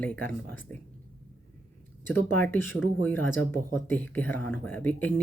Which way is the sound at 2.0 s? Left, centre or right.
Centre.